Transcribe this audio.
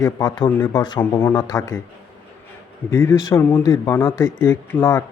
পাথর নেবার সম্ভাবনা থাকে। বৃহদীশ্বর মন্দির বানাতে 1 লাখ।